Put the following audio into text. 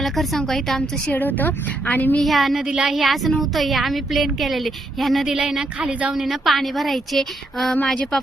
मला खरं सांगू का, इथं आमचं शेड होतं आणि मी ह्या नदीला, हे असं नव्हतं, हे आम्ही प्लेन केलेले. ह्या नदीला आहे ना खाली जाऊन आहे ना पाणी भरायचे माझे पप्पा.